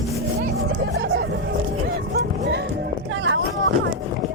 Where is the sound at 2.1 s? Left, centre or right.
Right.